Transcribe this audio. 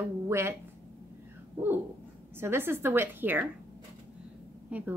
Width. Ooh, so this is the width here, I believe.